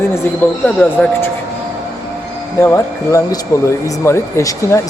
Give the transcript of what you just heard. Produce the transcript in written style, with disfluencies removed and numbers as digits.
Karadeniz'deki balıklar biraz daha küçük. Ne var? Kırlangıç balığı, izmarit, eşkina,